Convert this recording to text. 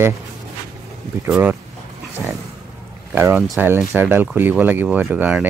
ভিতৰত, কাৰণ চাইলেঞ্চাৰডাল খুলিব লাগিব, সেইটো কাৰণে।